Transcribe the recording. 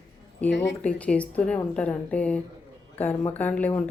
ఏవో ఒకటి చేస్తూనే ఉంటారు. అంటే కర్మకాండలు ఏవో.